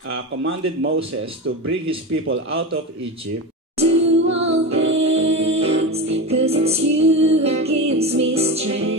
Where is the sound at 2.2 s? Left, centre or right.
Right.